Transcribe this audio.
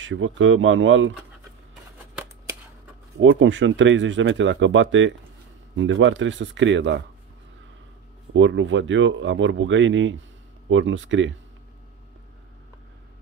Și văd că manual, oricum și un 30 de metri dacă bate, undeva ar trebui să scrie, da. Ori nu văd eu, am ori bugăinii, ori nu scrie.